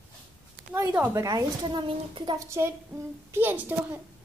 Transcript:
No i dobra, jeszcze na Minecrafcie 5 trochę.